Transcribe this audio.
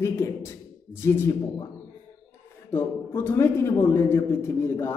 Cricket, ঝিঝি পোকা। তো প্রথমেই তিনি বললেন যে পৃথিবীর গা।